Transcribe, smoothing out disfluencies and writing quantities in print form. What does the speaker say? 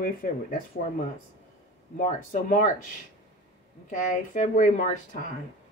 February. That's 4 months. March. So March. Okay. February, March time.